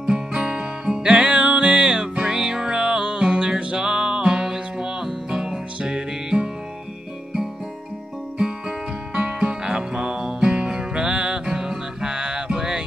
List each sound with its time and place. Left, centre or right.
0.0 s music: centre
3.7 s music: centre
8.4 s music: centre